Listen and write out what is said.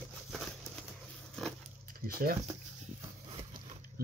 You see it?